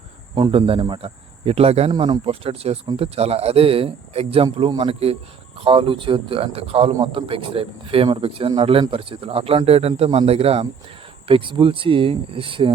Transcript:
ఉంటుందన్నమాట. ఇట్లా కానీ మనం ఫస్ట్ ఎయిడ్ చేసుకుంటే చాలా. అదే ఎగ్జాంపుల్ మనకి కాలు చేతు అంటే కాలు మొత్తం పెక్సిర్ అయిపోయింది, ఫేమర్ పెక్సిర్, నడలేని పరిస్థితులు. అట్లాంటి ఏంటంటే మన దగ్గర ఫ్లెక్సిబుల్సి.